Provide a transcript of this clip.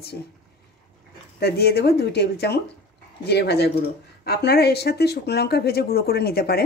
তা দিয়ে দেবো 2 টেবিল চামচ জিরে ভাজা গুঁড়ো। আপনারা এর সাথে শুকনো লঙ্কা ভেজে গুঁড়ো করে নিতে পারেন।